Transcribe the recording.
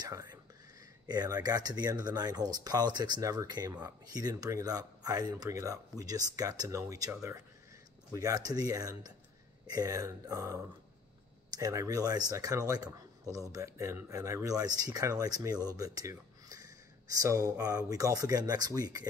Time. And I got to the end of the 9 holes. Politics never came up. He didn't bring it up. I didn't bring it up. We just got to know each other. We got to the end, and I realized I kind of like him a little bit, and I realized he kind of likes me a little bit too. So we golf again next week.